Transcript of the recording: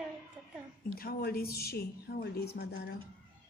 And how old is she? How old is Madara?